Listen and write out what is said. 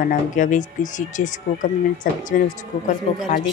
बनाऊँगी। अभी किसी जिस कुकर में मैंने सब्जी बनाई उस कुकर को खाली।